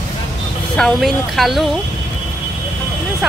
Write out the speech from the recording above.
Chowmein খালোঁ।